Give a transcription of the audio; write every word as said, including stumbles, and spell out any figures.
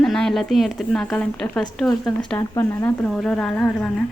நான் எல்லாத்தையும் எடுத்துகிட்டு நான் கிளம்பிட்டேன். ஃபஸ்ட்டு ஒருத்தவங்க ஸ்டார்ட் பண்ணால் தான் அப்புறம் ஒரு ஒரு ஆளாக வருவாங்க.